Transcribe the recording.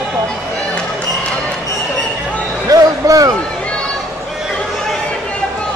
Two blue.